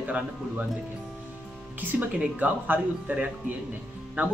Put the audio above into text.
කරන්න පුළුවන්ද කියලා. කිසිම කෙනෙක් ගාව හරි උත්තරයක් තියෙන්නේ නැහැ. නමුත්